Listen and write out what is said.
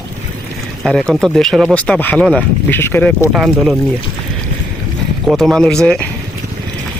আর এখন তো দেশের অবস্থা ভালো না, বিশেষ করে কোটা আন্দোলন নিয়ে কত মানুষ যে।